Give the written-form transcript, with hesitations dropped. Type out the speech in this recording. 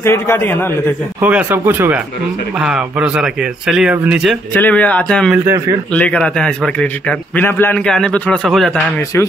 Credit card ही है ना, ले देखिए हो गया, सब कुछ हो गया। हाँ भरोसा रखिए। चलिए अब नीचे चलिए भैया, आते हैं, मिलते हैं, फिर लेकर आते हैं इस बार क्रेडिट कार्ड। बिना प्लान के आने पे थोड़ा सा हो जाता है मिसयूज।